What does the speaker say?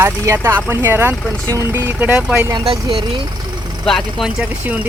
आधी आता आपण हेरान, पण शिवंडी इकडं पहिल्यांदाच हेरी, बाकी कोणच्या शिवंडी.